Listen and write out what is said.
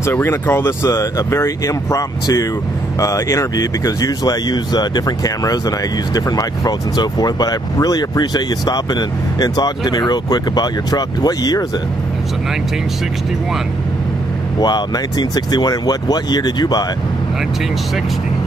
So we're going to call this a very impromptu interview because usually I use different cameras and I use different microphones and so forth, but I really appreciate you stopping and talking to me real quick about your truck. What year is it? It's a 1961. Wow, 1961. And what year did you buy it? 1960.